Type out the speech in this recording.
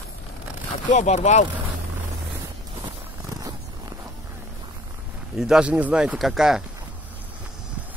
А кто оборвал? И даже не знаете, какая.